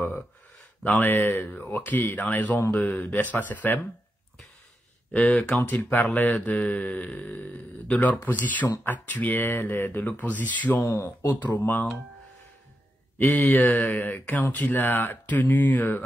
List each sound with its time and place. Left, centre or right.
0.8 s a man's voice: left
5.7 s a man's voice: left
10.8 s speech: left
11.2 s speech: left
13.2 s a man's voice: left